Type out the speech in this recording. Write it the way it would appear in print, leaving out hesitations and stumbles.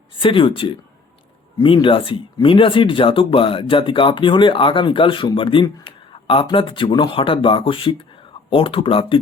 সেটি হচ্ছে মীন রাশি। মীন রাশির জাতক বা জাতিকা আপনি হলে আগামীকাল সোমবার দিন আপনাদের জীবনে হঠাৎ বা আকস্মিক অর্থপ্রাপ্তি।